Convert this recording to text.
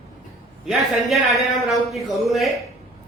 या संजय राजाराम राऊतनी करू नये.